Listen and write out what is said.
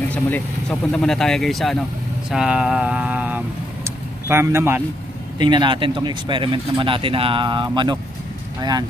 Sa muli. So punta muna tayo guys sa ano, sa farm naman. Tingnan natin tong experiment naman natin na manok. Ayan.